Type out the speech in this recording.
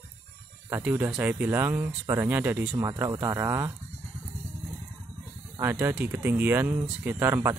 Tadi udah saya bilang sebarannya ada di Sumatera Utara, ada di ketinggian sekitar 4.